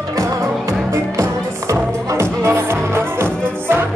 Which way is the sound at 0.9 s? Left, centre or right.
Right.